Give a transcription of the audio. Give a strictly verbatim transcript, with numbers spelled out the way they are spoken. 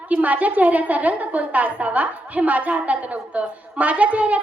की माझ्या चेहऱ्याचा रंग कोणता असावा हे माझ्या हातात नव्हतं. माझ्या चेहऱ्याचा.